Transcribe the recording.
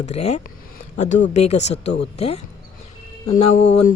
ಅದು ಬೇಗ ಸತ್ತೋಗುತ್ತೆ. ನಾವು ಒಂದು.